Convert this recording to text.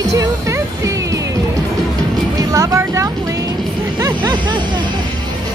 2.50. We love our dumplings.